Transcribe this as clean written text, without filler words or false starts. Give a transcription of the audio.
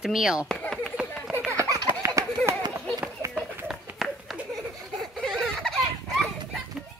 Meal.